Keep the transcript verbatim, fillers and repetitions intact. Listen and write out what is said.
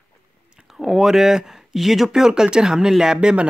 और ये जो प्योर कल्चर हमने लैब में बना।